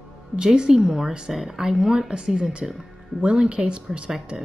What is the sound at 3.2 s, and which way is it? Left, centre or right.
Speech, right.